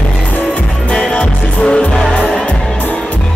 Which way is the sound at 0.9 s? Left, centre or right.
Left.